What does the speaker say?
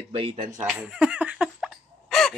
Baitan sa akin.